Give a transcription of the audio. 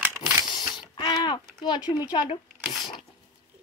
Ow. You want chimichanga?